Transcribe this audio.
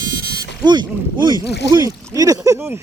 Uy! Uy! Uy! Ina!